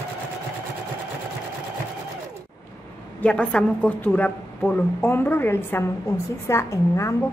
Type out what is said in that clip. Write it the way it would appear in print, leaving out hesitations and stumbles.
Ya pasamos costura por los hombros, realizamos un zigzag en ambos.